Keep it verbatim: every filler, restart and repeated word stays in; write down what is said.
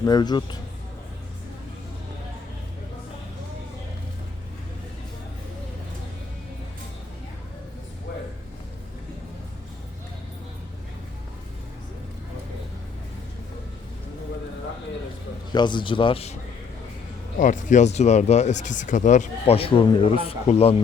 Mevcut. Yazıcılar, artık yazıcılarda eskisi kadar başvurmuyoruz, kullanmıyoruz.